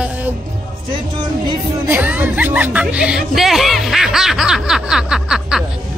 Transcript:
Stay tuned, be tuned, everybody tuned. དེ།